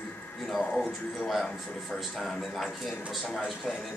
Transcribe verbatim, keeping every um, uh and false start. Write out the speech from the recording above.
you know, old Dru Hill album for the first time and like hearing or somebody's playing in.